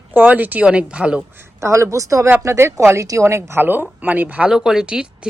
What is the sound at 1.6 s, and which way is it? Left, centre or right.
A woman's voice, right.